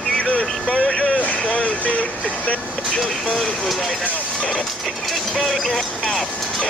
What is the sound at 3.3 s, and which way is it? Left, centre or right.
Speech, centre.